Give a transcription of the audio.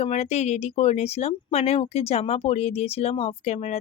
ক্যামেরাতেই ready করে নিয়েছিলাম, মানে ওকে জামা পরিয়ে দিয়েছিলাম অফ ক্যামেরা।